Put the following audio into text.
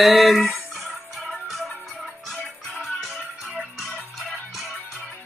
Name.